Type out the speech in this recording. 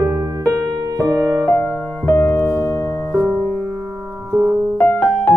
(no speech)